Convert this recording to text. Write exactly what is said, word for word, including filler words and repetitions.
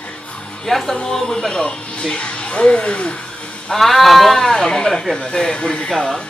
Ya está muy, muy perrón. Sí. Uh. Ah, Jamón, jamón con las piernas. Sí. Purificado, ¿eh?